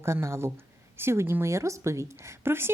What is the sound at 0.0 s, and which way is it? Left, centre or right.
Speech, right.